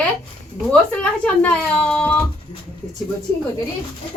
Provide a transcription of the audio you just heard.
무엇을 하셨나요? 유치부 친구들이.